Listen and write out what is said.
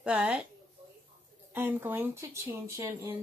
But I'm going to change him.